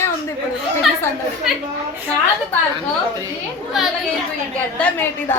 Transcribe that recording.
ఉంది ఇప్పుడు పెళ్లి సందడి. కాదు భార్గవ్, ఈ గడ్డ మేటి.